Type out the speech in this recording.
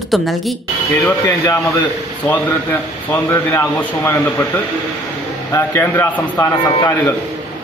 നൽകി. 75-ാമത് സ്വാതന്ത്ര്യദിനാഘോഷവുമായി ബന്ധപ്പെട്ട് കേന്ദ്ര സംസ്ഥാന സർക്കാരുകൾ